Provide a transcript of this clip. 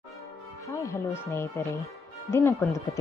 Hi hello ಸ್ನೇಹಿತರೆ, ದಿನಕ್ಕೊಂದು ಕತೆ.